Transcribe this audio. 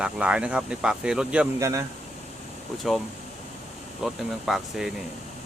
หลากหลายนะครับ ในปากเซรถเยอะเหมือนกันนะ ผู้ชม รถในเมืองปากเซนี่